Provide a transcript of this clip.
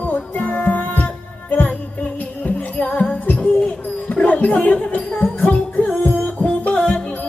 ดจาไกลเกลี่ย พี่ รุ่งทิพย์เขาคือคู่มั่น